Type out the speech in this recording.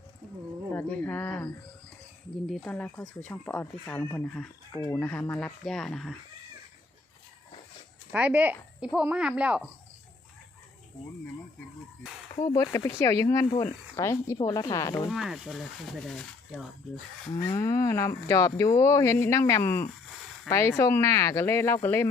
สวัสดีค่ะ ยินดีต้อนรับเข้าสู่ช่องปอออนพี่สาวลุงพลนะคะ ปู่นะคะ มารับย่านะคะ ไปเบะอีโพมาหับแล้ว ปูนนี่มันสิบ่สิ ผู้เบิดกับไปเขี่ยวอยู่เฮือนพุ่นไปอีโพเราถ่าโดน มาตัวละคือก็ได้จอบอยู่ น้ำจอบอยู่เห็นนั่งแหม่มไปส่งหน้าก็เลยเล่าก็เลย